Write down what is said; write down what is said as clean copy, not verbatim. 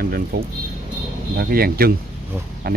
Anh Phú. Thấy cái dàn chân. Anh.